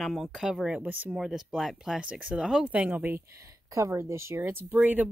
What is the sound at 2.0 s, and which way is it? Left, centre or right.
Speech, right.